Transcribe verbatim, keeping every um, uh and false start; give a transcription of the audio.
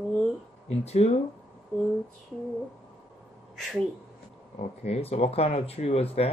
Into? Into tree. Okay, so what kind of tree was that?